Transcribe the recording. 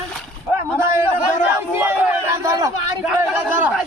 এটা ধরো, এটা ধরো, এটা ধরো।